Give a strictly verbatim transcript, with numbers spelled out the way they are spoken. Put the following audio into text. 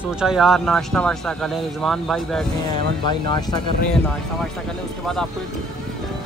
सोचा यार नाश्ता वाश्ता कर लें। रिजवान भाई बैठे हैं, अहमद भाई नाश्ता कर रहे हैं, नाश्ता वाश्ता कर लें। उसके बाद आपको एक।